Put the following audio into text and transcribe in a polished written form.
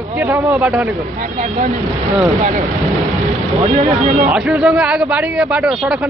के ठाउँमा बाटो खनेको? हस्पिटलसँग आएको बाढीको बाटो सडक।